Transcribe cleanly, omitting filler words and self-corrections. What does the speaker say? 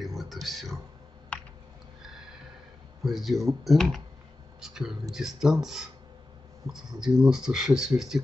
Это все. Пойдем M, скажем, distance. Вот 96 вертикально.